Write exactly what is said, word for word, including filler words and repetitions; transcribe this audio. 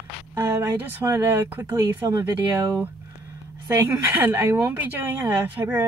Um, I just wanted to quickly film a video saying that I won't be doing a February.